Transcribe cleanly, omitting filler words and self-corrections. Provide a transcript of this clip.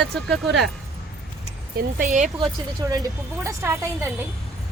చుక్క కూర ఎంత ఏపుగా వచ్చింది చూడండి. పువ్వు కూడా స్టార్ట్ అయిందండి.